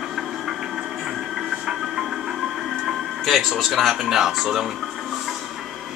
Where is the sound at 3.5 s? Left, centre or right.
Centre.